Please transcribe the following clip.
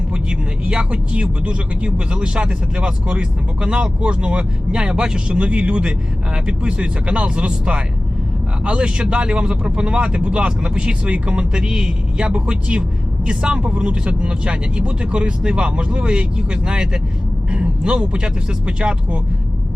Подібне. І я хотів би, дуже хотів би залишатися для вас корисним, бо канал кожного дня, я бачу, що нові люди підписуються, канал зростає. Але що далі вам запропонувати, будь ласка, напишіть свої коментарі. Я би хотів і сам повернутися до навчання, і бути корисний вам. Можливо, я якихось, знаєте, знову почати все спочатку.